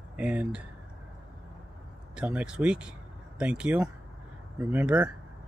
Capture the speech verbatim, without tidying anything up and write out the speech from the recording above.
And till next week, thank you. Remember,